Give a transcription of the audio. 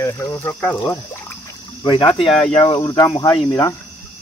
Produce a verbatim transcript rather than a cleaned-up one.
Es un rocador. Imagínate, ya, ya hurgamos ahí, mira.